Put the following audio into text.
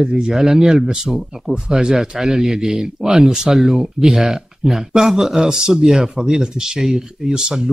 للرجال أن يلبسوا القفازات على اليدين وأن يصلوا بها. نعم. بعض الصبية فضيلة الشيخ يصلون.